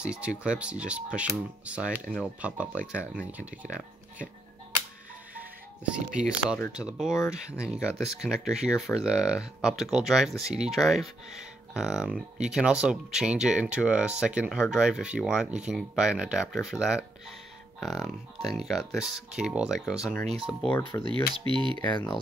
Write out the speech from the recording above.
These two clips, you just push them aside and it'll pop up like that, and then you can take it out. Okay. The CPU soldered to the board, and then you got this connector here for the optical drive, the CD drive. You can also change it into a second hard drive if you want. You can buy an adapter for that. Then you got this cable that goes underneath the board for the USB, and